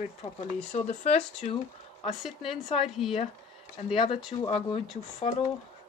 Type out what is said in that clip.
It properly. So the first two are sitting inside here, and the other two are going to follow.